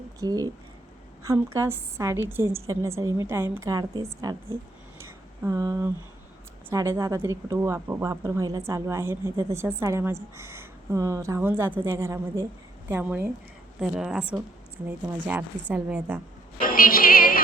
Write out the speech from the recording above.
की हमखास साडी चेंज करण्यासाठी मी टाईम काढतेच काढते. साड्याचा आता तरी कुठं वापर व्हायला चालू आहे, नाही तर तशाच साड्या माझ्या राहून जात होत्या घरामध्ये. त्यामुळे तर असो, चला, इथं माझी आरती चालू आहे आता.